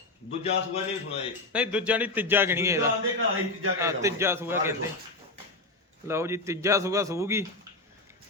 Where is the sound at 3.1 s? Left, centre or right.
Right.